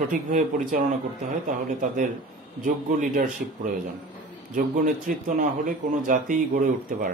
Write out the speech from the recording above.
সঠিকভাবে পরিচালনা করতে হয়, তাহলে তাদের যোগ্য লিডারশিপ প্রয়োজন। যোগ্য নেতৃত্ব না হলে কোনো জাতিই গড়ে উঠতে পারে।